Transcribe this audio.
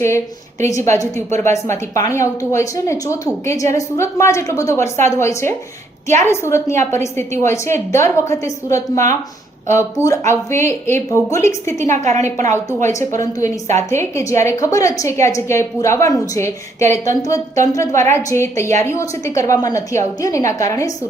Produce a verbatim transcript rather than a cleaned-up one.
ત્રીજી બાજુથી ઉપરવાસમાંથી પાણી આવતું હોય છે અને ચોથું કે જ્યારે સુરતમાં જ એટલો બધો વરસાદ હોય છે ત્યારે સુરતની આ પરિસ્થિતિ હોય છે. દર વખતે સુરતમાં અ, પૂર આવે એ ભૌગોલિક સ્થિતિના કારણે પણ આવતું હોય છે, પરંતુ એની સાથે કે જ્યારે ખબર જ છે કે આ જગ્યાએ પૂર આવવાનું છે ત્યારે તંત્ર તંત્ર દ્વારા જે તૈયારીઓ છે તે કરવામાં નથી આવતી અને એના કારણે સુરત.